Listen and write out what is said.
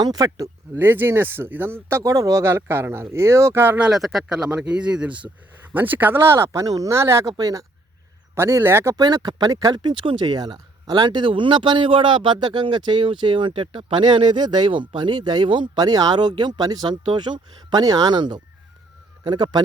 Comfort, laziness ఇదంతా కూడా రోగాలకు కారణాలు. ఏవో కారణాలు ఎతకక్కర్లా, మనకి ఈజీ తెలుసు. మనిషి కదలాల, పని ఉన్నా లేకపోయినా, పని లేకపోయినా పని కల్పించుకొని చేయాలి. అలాంటిది ఉన్న పని కూడా బద్ధకంగా చేయమంటే పని అనేది దైవం, పని దైవం, పని ఆరోగ్యం, పని సంతోషం, పని ఆనందం. కనుక పని.